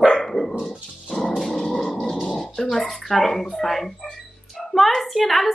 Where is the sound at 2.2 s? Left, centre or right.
Centre.